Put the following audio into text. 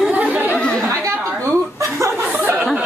I got the boot.